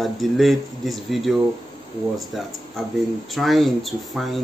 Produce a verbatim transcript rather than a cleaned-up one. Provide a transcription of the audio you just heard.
Delayed this video was that I've been trying to find.